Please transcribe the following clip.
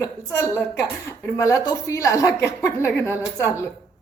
चाललात का? आणि मला तो फील आला की आपण लग्नाला चाललो.